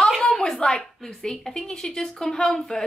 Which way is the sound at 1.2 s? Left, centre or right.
Centre.